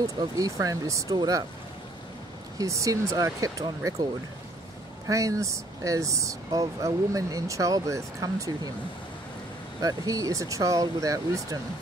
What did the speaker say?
Guilt of Ephraim is stored up. His sins are kept on record. Pains as of a woman in childbirth come to him, but he is a child without wisdom.